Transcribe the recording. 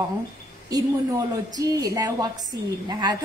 Immunology และวัคซีนนะคะ